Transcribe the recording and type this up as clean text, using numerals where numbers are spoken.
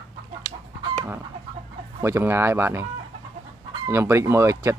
មើលចម្ងាយបាទនេះខ្ញុំព្រិចមើលឲ្យចិត្ត។